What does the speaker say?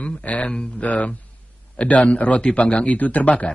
And Dan roti panggang itu terbakar.